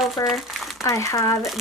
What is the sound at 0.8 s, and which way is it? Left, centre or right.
Speech, left.